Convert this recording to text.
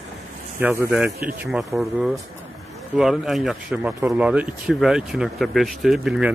Yazı deyir ki, 2 motordur. Bunların ən yaxşı motorları 2 və 2.5-dir. Bilməyən.